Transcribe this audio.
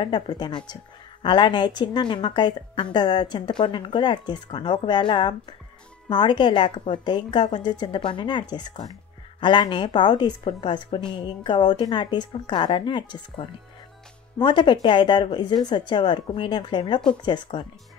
అప్పుడు తినచ్చు. అలానే చిన్న నిమ్మకాయ అంత చింతపండుని కూడా యాడ్ చేసుకోండి. ఒకవేళ మామిడికాయ లేకపోతే ఇంకా కొంచెం చింతపండుని యాడ్ చేసుకోండి. అలానే పావు టీ స్పూన్ పసుపుని ఇంకా 1.5 టీ స్పూన్ కారాన్ని యాడ్ చేసుకోండి. మూత పెట్టి 5-6 విజిల్స్ వచ్చే వరకు మీడియం ఫ్లేమ్లో కుక్ చేసుకోండి.